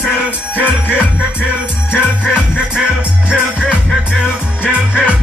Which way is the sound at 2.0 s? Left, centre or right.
Centre.